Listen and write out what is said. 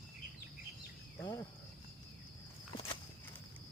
Ah.